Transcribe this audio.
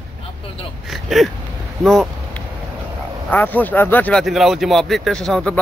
Absolut deloc. Nu. A durat ceva timp de la ultimul update, ăsta s-au întâmplat.